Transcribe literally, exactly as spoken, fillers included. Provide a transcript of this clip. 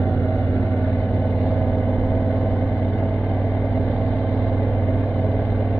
(no speech)